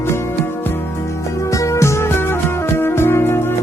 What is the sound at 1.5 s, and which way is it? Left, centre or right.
Music, left.